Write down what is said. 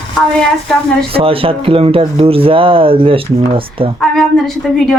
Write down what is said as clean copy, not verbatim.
আমি আজকে আপনাদের সাথে 6-7 কিলোমিটার দূর যা লেসনু রাস্তা। আমি আপনাদের সাথে ভিডিও।